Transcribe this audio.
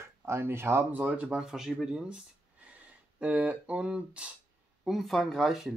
eigentlich haben sollte beim Verschiebedienst. Und umfangreiche